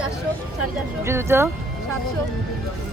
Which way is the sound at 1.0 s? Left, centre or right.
Centre.